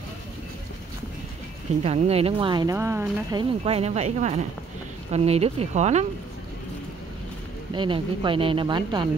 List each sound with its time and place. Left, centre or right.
1.8 s speech: right
7.7 s speech: centre